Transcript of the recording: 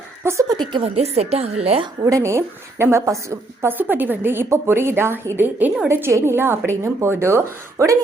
பசுபதிக்கு வந்து செட் ஆகலை. உடனே நம்ம பசுபதி வந்து இப்போ புரியுதா, இது என்னோட செயினிலா அப்படின்னு போது உடனே.